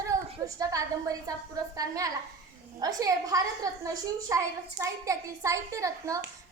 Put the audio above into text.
उत्कृष्ट कादंबरीचा पुरस्कार मिळाला. असे भारतरत्न, शिवशाहीर, साहित्यातील साहित्यरत्न.